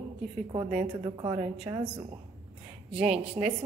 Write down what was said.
Que ficou dentro do corante azul. Gente, nesse